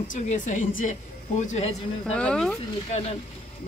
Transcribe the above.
쪽에서 이제 보조해주는 사람이 있으니까는.